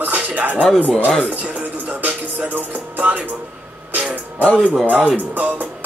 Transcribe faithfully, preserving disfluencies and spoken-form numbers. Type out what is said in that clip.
Allez, boy, allez. Allez, boy, allez, boy.